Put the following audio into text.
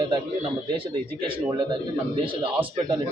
ಒಳ್ಳೆಯದಾಗಲಿ, ನಮ್ಮ ದೇಶದ ಎಜುಕೇಷನ್ ಒಳ್ಳೆಯದಾಗಲಿ, ನಮ್ಮ ದೇಶದ ಹಾಸ್ಪಿಟಾಲಿಟಿ.